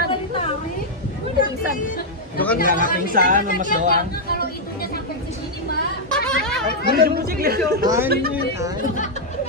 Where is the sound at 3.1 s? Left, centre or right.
Right.